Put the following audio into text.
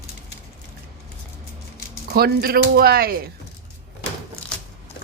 คนรวย